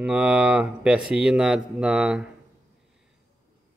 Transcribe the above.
Na peasina na.